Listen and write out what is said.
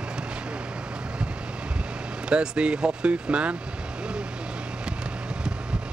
There's the Hofuf man.